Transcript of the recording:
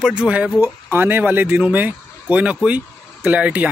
पर जो है वो आने वाले दिनों में कोई ना कोई क्लैरिटी।